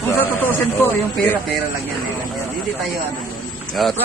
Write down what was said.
Kung sa tutuusin po, yung pera, pera lang yan eh. Hindi tayo ano doon. At